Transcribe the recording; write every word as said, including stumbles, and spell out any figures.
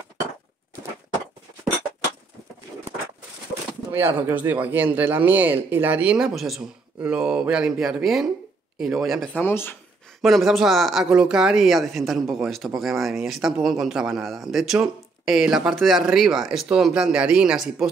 Mirad lo que os digo, aquí entre la miel y la harina, pues eso, lo voy a limpiar bien y luego ya empezamos. Bueno, empezamos a, a colocar y a decentar un poco esto, porque madre mía, así tampoco encontraba nada. De hecho, eh, la parte de arriba es todo en plan de harinas y postres.